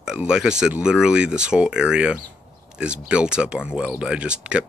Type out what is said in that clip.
Like I said, literally this whole area is built up on weld. I just kept